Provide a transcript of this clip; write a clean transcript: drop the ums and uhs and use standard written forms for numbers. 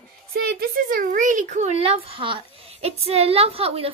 So this is a really cool love heart. It's a love heart with a